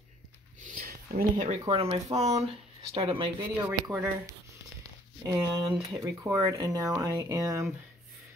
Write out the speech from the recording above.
I'm going to hit record on my phone, start up my video recorder, and hit record, and now I am